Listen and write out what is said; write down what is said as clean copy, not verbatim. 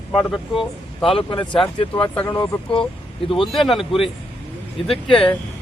ಮಾಡಬೇಕು, ತಾಲೂಕನ್ನ ಶಾಂತಿಯುತವಾಗಿ ತಗೊಂಡು ಹೋಗ್ಬೇಕು. ಇದು ಒಂದೇ ನನ್ನ ಗುರಿ. ಇದಕ್ಕೆ.